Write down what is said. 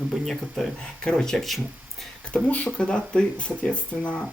Бы некоторые. Короче, я к чему? К тому, что когда ты, соответственно,